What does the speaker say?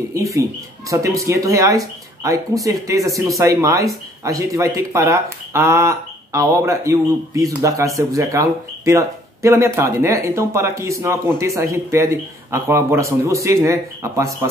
Enfim, só temos R$ 500. Aí com certeza, se não sair mais, a gente vai ter que parar a obra e o piso da casa do seu Zé Carlos pela metade, né? Então, para que isso não aconteça, a gente pede a colaboração de vocês, né? A participação.